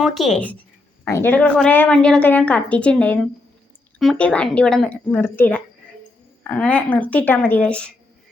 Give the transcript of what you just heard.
നോക്കി ഗൈസ്, അതിന്റെ ഇടയ്ക്ക് കുറേ വണ്ടികളൊക്കെ ഞാൻ കത്തിച്ചിട്ടുണ്ടായിരുന്നു. നമുക്ക് ഈ വണ്ടി ഇവിടെ നിർത്തിയിടാം. അങ്ങനെ നിർത്തിയിട്ടാൽ മതി ഗൈസ്.